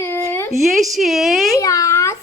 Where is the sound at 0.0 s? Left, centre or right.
Left.